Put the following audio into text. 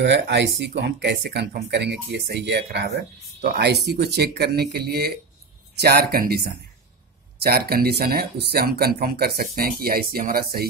है आईसी को हम कैसे कंफर्म करेंगे कि ये सही है या खराब है। तो आईसी को चेक करने के लिए चार कंडीशन है, उससे हम कंफर्म कर सकते हैं कि आईसी हमारा सही।